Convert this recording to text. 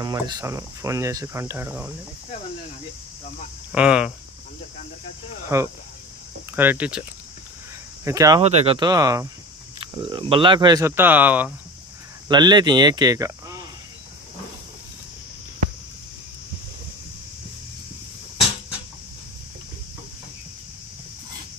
Number ఇస్తాను, phone చేసి contact కావండి. करेक्ट। क्या होता है तो बल्ला खोए सत्ता लल्ले थी एक एक।